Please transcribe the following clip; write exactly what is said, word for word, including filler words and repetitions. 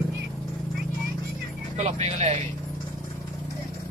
Kalau pengen lagi.